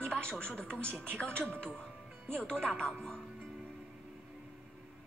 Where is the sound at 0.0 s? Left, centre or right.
Centre.